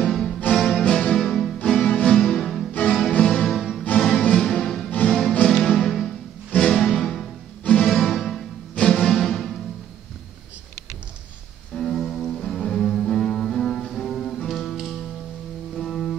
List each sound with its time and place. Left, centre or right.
0.0 s music: centre
3.1 s music: centre
7.9 s music: centre
8.7 s music: centre
11.7 s cello: centre
14.5 s music: centre